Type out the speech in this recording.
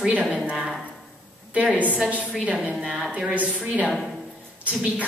Freedom in that. There is such freedom in that. There is freedom to be.